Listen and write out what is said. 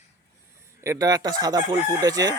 এটা একটা সাদা ফুল ফুটেছে।